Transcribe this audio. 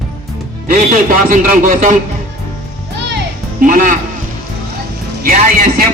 దేశ స్వాతంత్రం కోసం మన AISF.